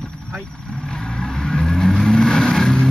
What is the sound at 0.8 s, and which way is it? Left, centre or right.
Vehicle, centre.